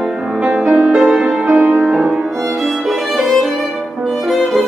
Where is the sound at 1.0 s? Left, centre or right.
Centre.